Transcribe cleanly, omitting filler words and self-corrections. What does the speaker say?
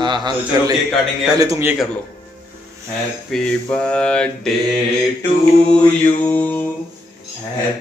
हाँ, तो चलो केक काटेंगे। पहले तुम ये कर लो। Happy birthday to you.